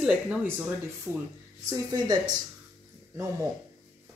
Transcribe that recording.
Like now it's already full, so you find that no more.